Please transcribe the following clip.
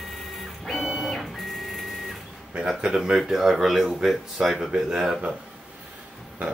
I mean, I could have moved it over a little bit, save a bit there, but that